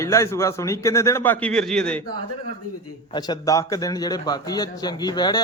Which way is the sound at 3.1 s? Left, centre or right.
Centre.